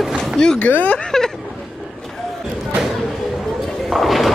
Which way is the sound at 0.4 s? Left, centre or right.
Centre.